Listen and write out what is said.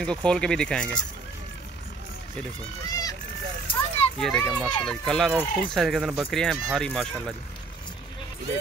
इनको खोल के भी दिखाएंगे। ये देखो, ये देखें माशाल्लाह जी, कलर और फुल साइज के अंदर बकरियां हैं, भारी माशाल्लाह जी।